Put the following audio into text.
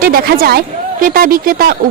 দেখা যায় ক্রেতা বিক্রেতা।